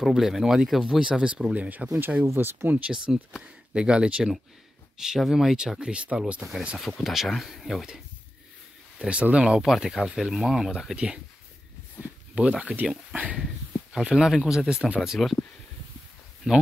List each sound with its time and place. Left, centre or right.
0.0 s speech: centre; by 2.8 s right
2.9 s speech: centre
6.8 s speech: centre
8.9 s speech: centre
9.6 s speech: centre
12.4 s speech: centre
13.9 s speech: centre